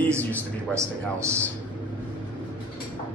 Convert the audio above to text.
These used to be Westinghouse.